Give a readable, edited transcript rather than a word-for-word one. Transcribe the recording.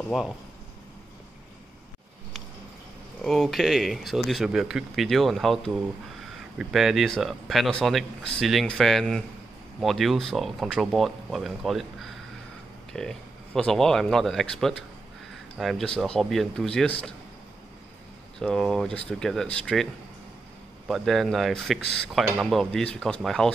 Wow. Okay, so this will be a quick video on how to repair this Panasonic ceiling fan modules or control board, whatever you want to call it. Okay, first of all, I'm not an expert. I'm just a hobby enthusiast. So just to get that straight. But then I fixed quite a number of these because my house